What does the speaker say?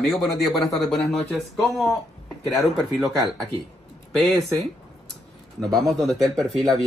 Amigos, buenos días, buenas tardes, buenas noches. ¿Cómo crear un perfil local? Aquí, PS, nos vamos donde está el perfil abierto.